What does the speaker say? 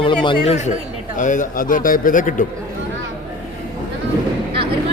നമ്മൾ മംഗ്ലീഷ്, അതായത് അത് ടൈപ്പ് ചെയ്താൽ കിട്ടും.